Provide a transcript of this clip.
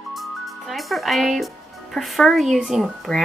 So I prefer using brown.